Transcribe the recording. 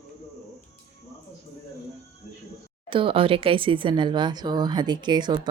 ಅವರೆಕಾಯಿ ಸೀಸನ್ ಅಲ್ವಾ, ಸೊ ಅದಕ್ಕೆ ಸ್ವಲ್ಪ.